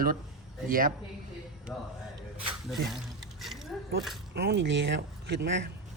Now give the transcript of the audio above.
รถเหยียบ รถ เอานี่แล้วขึ้นมา